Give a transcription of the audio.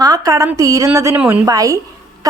ആ കടം തീരുന്നതിന് മുൻപായി.